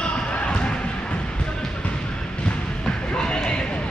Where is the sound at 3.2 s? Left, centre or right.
Left.